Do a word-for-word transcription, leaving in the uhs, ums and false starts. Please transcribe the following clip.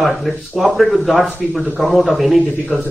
Let's cooperate with God's people to come out of any difficult.